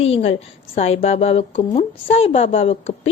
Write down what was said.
சாய்பாபாவுக்கு முன், சாய்பாபாவுக்கு பின்.